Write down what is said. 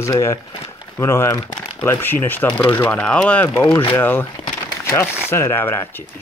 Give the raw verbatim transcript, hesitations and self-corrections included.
Je mnohem lepší než ta brožovaná, ale bohužel čas se nedá vrátit.